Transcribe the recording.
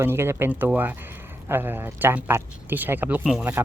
ตัวนี้ก็จะเป็นตัว จานปัดที่ใช้กับลูกหมูนะครับ